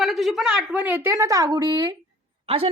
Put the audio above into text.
मला तुझी पण आठवण येते ना तागुडी. असं.